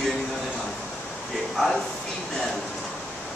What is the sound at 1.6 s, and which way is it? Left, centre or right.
Speech, centre.